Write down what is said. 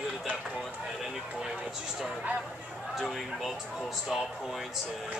At that point, at any point, once you start doing multiple stall points and